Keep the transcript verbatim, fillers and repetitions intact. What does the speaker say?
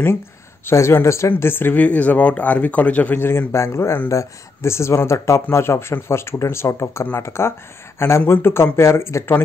Evening. So as you understand, this review is about R V College of Engineering in Bangalore, and uh, this is one of the top-notch option for students out of Karnataka. And I'm going to compare electronic